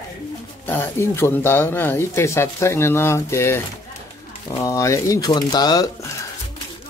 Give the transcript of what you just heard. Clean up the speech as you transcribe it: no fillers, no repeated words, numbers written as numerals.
In chuẩn tớ nè, ít cái sạch sạch này nó chỉ in chuẩn tớ.